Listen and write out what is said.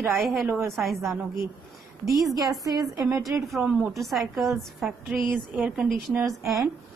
राय है लोग साइंसदानों की। These gases emitted from motorcycles, factories, air conditioners and